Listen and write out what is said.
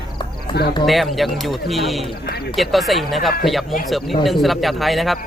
แต้มยังอยู่ที่7-4นะครับ ขยับมุมเสิร์ฟนิดนึงสำหรับจ่าไทยนะครับ